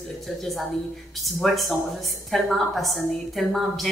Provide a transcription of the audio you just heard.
Il y a quelques années, puis tu vois qu'ils sont juste tellement passionnés, tellement bien.